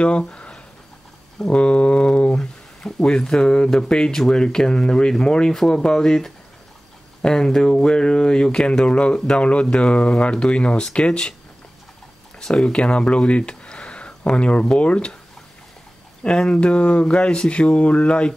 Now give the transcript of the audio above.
With the page where you can read more info about it and where you can download the Arduino sketch, so you can upload it on your board. And guys, if you like